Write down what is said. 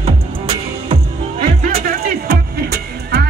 If you this fuck me.